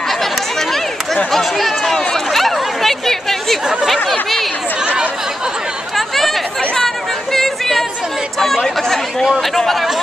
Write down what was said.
Make sure you tell somebody. Oh, thank you, thank you. Vicky B. Now that's the kind of enthusiasm I'd like to see more. I know what I want.